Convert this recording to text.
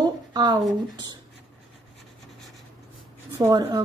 Out for a